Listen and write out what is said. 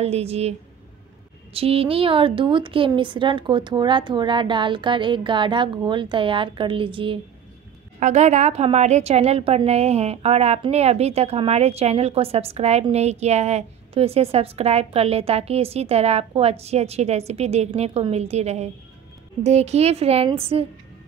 दीजिए। चीनी और दूध के मिश्रण को थोड़ा थोड़ा डालकर एक गाढ़ा घोल तैयार कर लीजिए। अगर आप हमारे चैनल पर नए हैं और आपने अभी तक हमारे चैनल को सब्सक्राइब नहीं किया है तो इसे सब्सक्राइब कर ले ताकि इसी तरह आपको अच्छी अच्छी रेसिपी देखने को मिलती रहे। देखिए फ्रेंड्स,